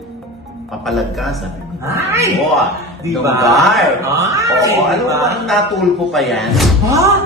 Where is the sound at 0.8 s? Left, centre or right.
Centre.